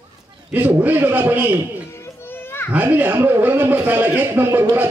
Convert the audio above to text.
यसो हुँदै गर्दा पनि हामीले हाम्रो वडा नम्बर 4 लाई 1 नम्बर वडा।